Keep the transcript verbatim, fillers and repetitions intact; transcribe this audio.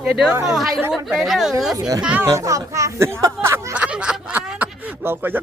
เดี๋ยวเด้อเขาให้รูปไปเด้อ สินค้าโอท็อปค่ะ เราก็ยัง